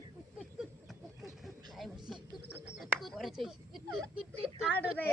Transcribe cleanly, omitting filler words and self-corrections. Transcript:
I বসি। পরে।